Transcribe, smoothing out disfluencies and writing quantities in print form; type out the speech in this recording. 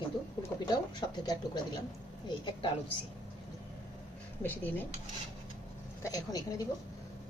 কিন্তু ফুলকপিটাও 7 থেকে 8 টুকরা দিলাম, এই একটা আলু দিছি, বেশি দিই নাই। তা এখন এখানে দিব।